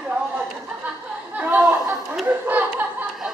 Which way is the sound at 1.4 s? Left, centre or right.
Right.